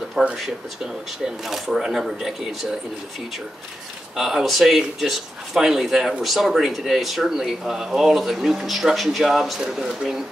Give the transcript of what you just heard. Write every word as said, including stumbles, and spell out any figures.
The partnership that's going to extend now for a number of decades uh, into the future. Uh, I will say just finally that we're celebrating today certainly uh, all of the new construction jobs that are going to bring.